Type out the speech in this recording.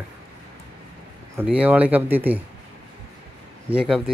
और ये वाली कब दी थी? ये कब दी?